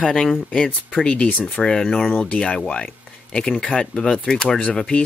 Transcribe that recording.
Cutting, it's pretty decent for a normal DIY. It can cut about 3/4 of a piece.